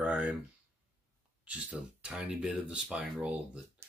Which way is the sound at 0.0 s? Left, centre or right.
Right.